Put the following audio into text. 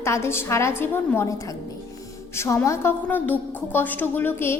তাদের সারা জীবন মনে থাকবে। সময় কখনো দুঃখ কষ্টগুলোকে।